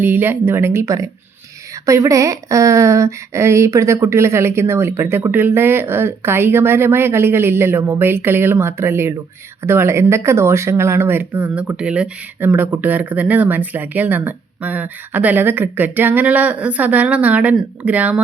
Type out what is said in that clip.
ലീല എന്ന് വേണമെങ്കിൽ പറയാം. അപ്പോൾ ഇവിടെ ഇപ്പോഴത്തെ കുട്ടികൾ കളിക്കുന്ന പോലെ ഇപ്പോഴത്തെ കുട്ടികളുടെ കായികപരമായ കളികളില്ലല്ലോ, മൊബൈൽ കളികൾ മാത്രമല്ലേ ഉള്ളൂ. അത് എന്തൊക്കെ ദോഷങ്ങളാണ് വരുത്തുന്നതെന്ന് കുട്ടികൾ നമ്മുടെ കൂട്ടുകാർക്ക് തന്നെ അത് മനസ്സിലാക്കിയാൽ നന്ന്. അതല്ലാതെ ക്രിക്കറ്റ് അങ്ങനെയുള്ള സാധാരണ നാടൻ ഗ്രാമ.